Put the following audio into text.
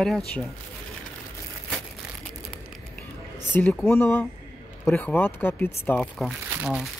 Гаряче. Силіконова прихватка підставка.